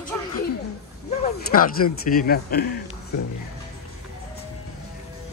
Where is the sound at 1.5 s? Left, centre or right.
Left.